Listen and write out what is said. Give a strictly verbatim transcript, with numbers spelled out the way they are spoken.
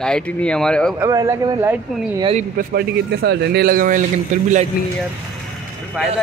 Light ही नहीं है हमारे अब इलाके में, लाइट क्यों नहीं है यार? ये पीपल्स पार्टी के इतने सारे झंडे लगे हुए हैं लेकिन फिर भी लाइट नहीं है यार, फ़ायदा।